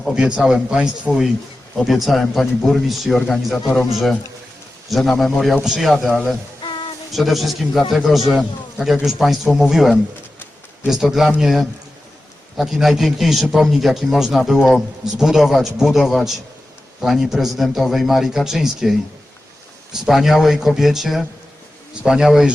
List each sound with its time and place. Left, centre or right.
0.1 s speech: centre
1.8 s a man's voice: centre
3.2 s a man's voice: centre
4.9 s a man's voice: centre
6.6 s a sound: left
7.1 s a man's voice: centre